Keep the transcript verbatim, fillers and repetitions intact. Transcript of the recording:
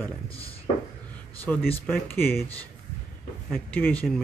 Balance. So this package activation.